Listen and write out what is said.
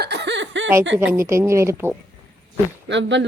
കഴിച്ച് കഴിഞ്ഞിട്ട് ഇനി ഇവർ പോവും.